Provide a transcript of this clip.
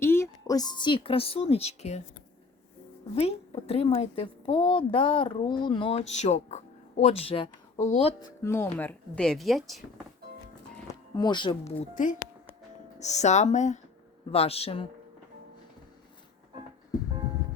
І ось ці красунечки ви отримаєте в подаруночок. Отже, лот номер 9 може бути саме вашим.